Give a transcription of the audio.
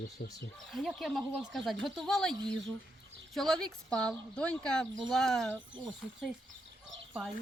А як я можу вам сказати? Готувала їжу. Чоловік спав, донька була ось у цій спальні.